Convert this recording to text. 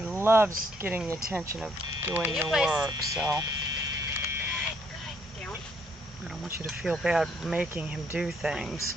Loves getting the attention of doing the work, so I don't want you to feel bad making him do things.